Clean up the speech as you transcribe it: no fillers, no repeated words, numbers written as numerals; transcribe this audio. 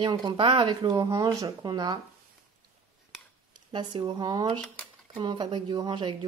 Et on compare avec le orange qu'on a. Là, c'est orange. Comment on fabrique du orange avec du